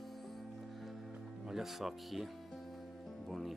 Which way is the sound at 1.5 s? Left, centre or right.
Centre.